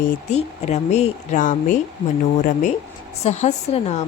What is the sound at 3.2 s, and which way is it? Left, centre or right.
Speech, left.